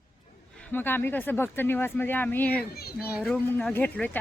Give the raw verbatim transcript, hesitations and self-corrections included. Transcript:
मग आम्ही कसं भक्त निवासमध्ये आम्ही रूम घेतलोय.